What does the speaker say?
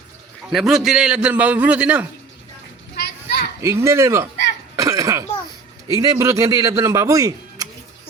Na brut, di na ilabdan ng baboy, brut, ina. Igna na ba? Igna brut nga di ilabdan ng baboy.